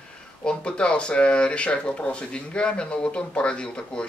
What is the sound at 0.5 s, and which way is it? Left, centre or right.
Speech, left.